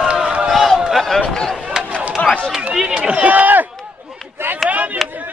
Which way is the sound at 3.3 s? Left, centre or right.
Right.